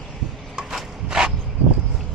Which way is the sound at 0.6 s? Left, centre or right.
Centre.